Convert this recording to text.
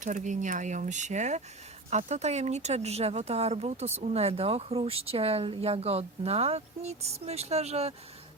Czerwieniają się. A to tajemnicze drzewo to Arbutus unedo, chruściel jagodna. Nic, myślę, że